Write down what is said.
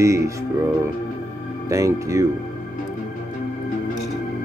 Peace, bro. Thank you.